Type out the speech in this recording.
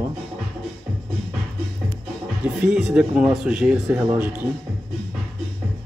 Difícil de acumular sujeira esse relógio aqui.